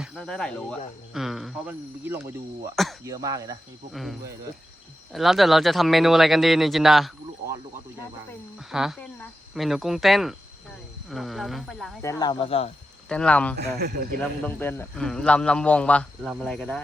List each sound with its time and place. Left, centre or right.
0.0 s a man's voice: centre
8.5 s a man's voice: centre
12.2 s speech: centre
13.1 s a man's voice: centre
13.6 s speech: right
14.2 s a man's voice: centre